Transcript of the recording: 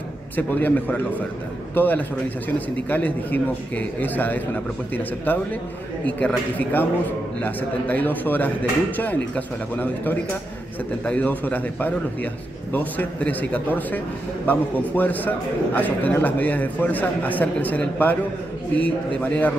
Se podría mejorar la oferta. Todas las organizaciones sindicales dijimos que esa es una propuesta inaceptable y que ratificamos las 72 horas de lucha, en el caso de la CONADU Histórica, 72 horas de paro los días 12, 13 y 14. Vamos con fuerza a sostener las medidas de fuerza, a hacer crecer el paro y de manera